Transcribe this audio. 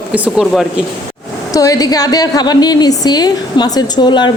কিছু করবো আর কি। তো এদিকে আদিয়ার খাবার নিয়ে নিছি, মাছের ঝোল আর।